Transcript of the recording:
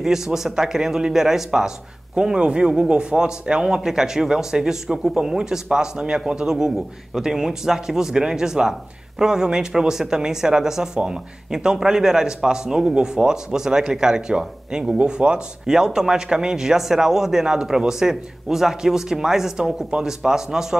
Serviço você está querendo liberar espaço. Como eu vi, o Google Fotos é um aplicativo, é um serviço que ocupa muito espaço na minha conta do Google. Eu tenho muitos arquivos grandes lá. Provavelmente para você também será dessa forma. Então, para liberar espaço no Google Fotos, você vai clicar aqui, ó, em Google Fotos e automaticamente já será ordenado para você os arquivos que mais estão ocupando espaço na sua